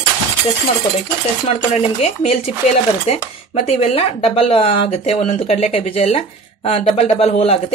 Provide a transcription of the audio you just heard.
Press ಮಾಡ್ಕೋಬೇಕು. Press ಮಾಡ್ಕೊಂಡ್ರೆ ನಿಮಗೆ ಮೇಲ್ ಚಿಪ್ಪೆ ಎಲ್ಲ ಬರುತ್ತೆ. ಮತ್ತು ಇವೆಲ್ಲ ಡಬಲ್ ಆಗುತ್ತೆ, ಒಂದೊಂದು ಕಡಲೆಕಾಯಿ ಬೀಜ ಎಲ್ಲ double double hole ಆಗುತ್ತೆ.